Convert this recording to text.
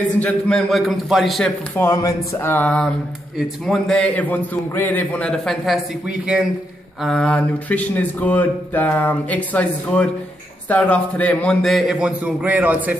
Ladies and gentlemen, welcome to Body Shape Performance. It's Monday, everyone's doing great, everyone had a fantastic weekend. Nutrition is good, exercise is good. Started off today, Monday, everyone's doing great, all set.